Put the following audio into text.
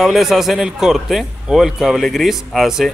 Cables hacen el corte o el cable gris hace